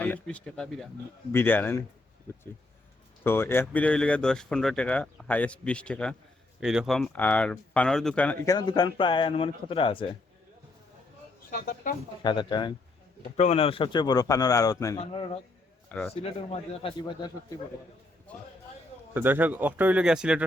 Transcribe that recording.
Highest 20 টাকা বিড়া। বিড়া, না নি? বুঝছি। তো এক বিড়া অইলো গিয়া 10-15 টাকা, হাইয়েস্ট 20 টাকা, এইরকম। আর পানর দোকান, এখানে দোকান প্রায় আনুমানিক কতটা আছে? সাত আটটা। সাত আটটা, না? ওটা মানে সবচেয়ে বড় পানর আড়ত, না নি? পানর আড়ত। আড়ত। সিলেটের মাঝে কাজী বাজার সবচেয়ে বড়। তো দর্শক, ওটা অইলো গিয়া সিলেটের।